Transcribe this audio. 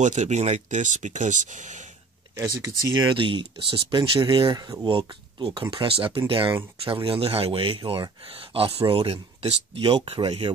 With it being like this because, as you can see here, the suspension here will compress up and down traveling on the highway or off-road, and this yoke right here.